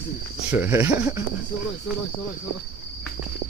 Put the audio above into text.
Soro, soro, soro, soro.